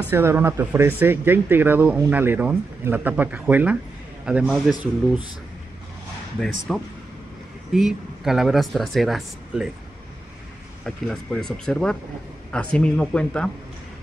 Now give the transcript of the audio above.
Seat Arona te ofrece ya integrado un alerón en la tapa cajuela, además de su luz de stop y calaveras traseras LED. Aquí las puedes observar. Asimismo cuenta